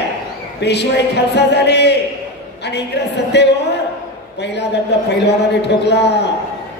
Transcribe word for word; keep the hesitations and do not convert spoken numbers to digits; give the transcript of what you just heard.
पेशवाई खालसा झाली आणि इंग्रज सत्तेवर पहिला दंड पैलवानाने ठोकला.